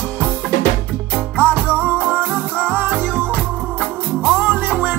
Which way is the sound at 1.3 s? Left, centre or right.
Right.